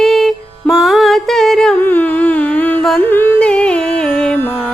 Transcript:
Mataram, Vande.